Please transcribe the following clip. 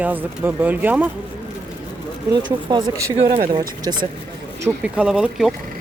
Yazlık bir bölge ama burada çok fazla kişi göremedim açıkçası. Çok bir kalabalık yok.